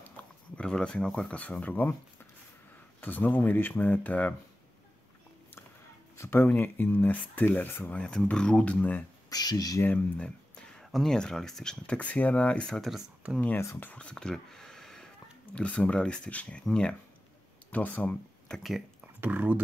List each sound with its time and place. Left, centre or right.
0.6 s speech: centre; by 2.0 s left
3.0 s speech: left
6.1 s speech: left
7.9 s speech: centre
9.3 s speech: left
10.1 s a sound: centre
10.8 s speech: centre
13.9 s speech: centre
15.5 s speech: centre
17.6 s speech: left
19.2 s speech: right